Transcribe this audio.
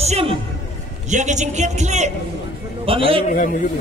Shim ïa ka jingkitkhlieh ban leit.